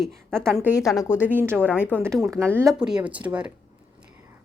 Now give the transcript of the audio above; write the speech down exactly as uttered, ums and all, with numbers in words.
தன் கையை தனக்கு உதவின்ற ஒரு அமைப்பை வந்துட்டு உங்களுக்கு நல்லா புரிய வச்சிருவார்.